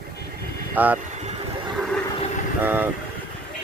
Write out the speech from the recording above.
At